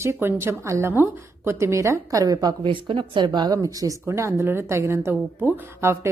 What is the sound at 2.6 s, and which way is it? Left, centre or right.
A woman's voice, right.